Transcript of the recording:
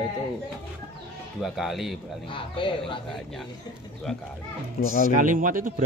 Itu dua kali paling banyak, dua kali. Dua kali. Sekali muat itu.